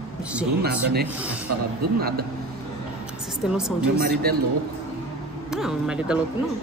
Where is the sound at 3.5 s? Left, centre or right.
Centre.